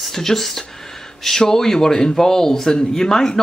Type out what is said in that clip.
To just show you what it involves, and you might not.